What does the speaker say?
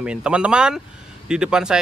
Teman-teman, di depan saya